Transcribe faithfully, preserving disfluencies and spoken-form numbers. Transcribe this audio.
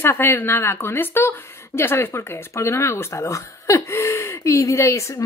Hacer nada con esto, ya sabéis por qué es, porque no me ha gustado. Y diréis,